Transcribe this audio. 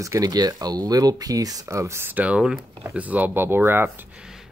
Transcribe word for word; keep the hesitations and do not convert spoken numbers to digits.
Is gonna get a little piece of stone. This is all bubble wrapped.